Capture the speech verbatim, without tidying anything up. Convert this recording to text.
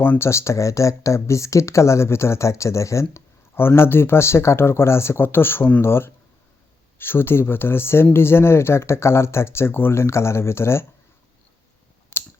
পঞ্চাশ টাকা। এটা একটা বিস্কিট কালারের ভিতরে থাকছে, দেখেন ওড়না দুই পাশে কাটর করা আছে, কত সুন্দর সুতির ভেতরে। সেম ডিজাইনের এটা একটা কালার থাকছে গোল্ডেন কালারের ভিতরে।